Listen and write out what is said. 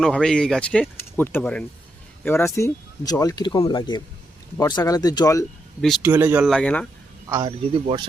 কোনোভাবে এই গাছকে করতে পারেন। এবার আসি জল কীরকম লাগে। বর্ষাকালেতে জল, বৃষ্টি হলে জল লাগে না, আর যদি বর্ষা।